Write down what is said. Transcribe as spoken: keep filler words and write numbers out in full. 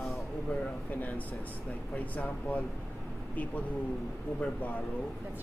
Over finances. Like for example, people who over borrow. That's